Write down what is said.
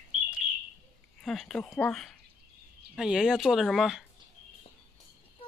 看这花，看爷爷做的什么？